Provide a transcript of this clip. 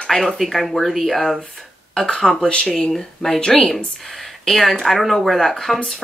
I don't think I'm worthy of accomplishing my dreams. And I don't know where that comes